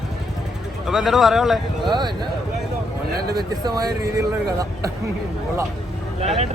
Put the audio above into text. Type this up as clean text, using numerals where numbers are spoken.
അപ്പൊ എന്താണ് പറയാനുള്ളത്? മോഹൻലാലിന്റെ വ്യത്യസ്തമായ രീതിയിലുള്ളൊരു കഥ കൊള്ളാം.